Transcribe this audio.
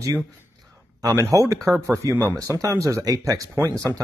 You. And hold the curb for a few moments. Sometimes there's an apex point and sometimes